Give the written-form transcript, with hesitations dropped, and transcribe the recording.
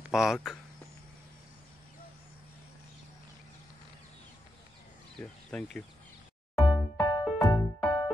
Park. Yeah, thank you.